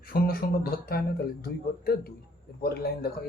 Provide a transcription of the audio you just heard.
0 0 ধরতে হয় না, তাহলে 2 করতে 2। এরপরের লাইন দেখো।